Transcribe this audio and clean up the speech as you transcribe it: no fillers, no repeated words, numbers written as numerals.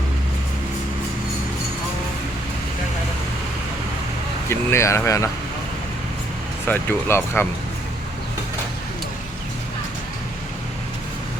กินเนื้อนะพี่น้องเนาะ ซอยจุรอบค่ำ